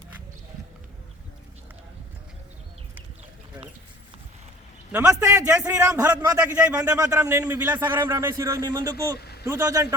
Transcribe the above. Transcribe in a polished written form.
నమస్తే, జై శ్రీరామ్, భరత్ మాతాకి జై, వందే మాతరం. నేను మీ విలాసాగరం రమేష్. ఈరోజు మీ ముందుకు 2000.